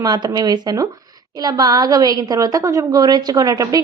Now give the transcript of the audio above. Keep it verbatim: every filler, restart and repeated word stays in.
మాత్రమే వేసాను. ఇలా బాగా వేగిన తర్వాత కొంచెం గోరువెచ్చగా ఉండేటప్పుడు.